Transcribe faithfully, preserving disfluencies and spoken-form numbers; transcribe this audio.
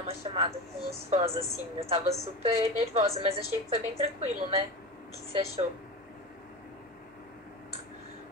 Uma chamada com os fãs, assim. Eu tava super nervosa, mas achei que foi bem tranquilo, né? O que você achou?